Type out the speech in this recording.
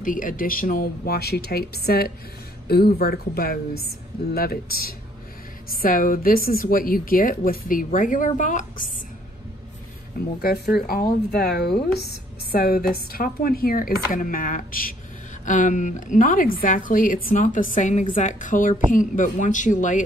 The additional washi tape set. Ooh, vertical bows. Love it. So this is what you get with the regular box. And we'll go through all of those. So this top one here is gonna match. Not exactly, it's not the same exact color pink, but once you lay